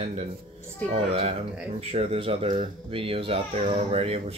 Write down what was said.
And all that. I'm sure there's other videos out there already.